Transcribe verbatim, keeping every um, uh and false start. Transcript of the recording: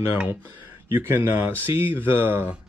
No, you can uh, see the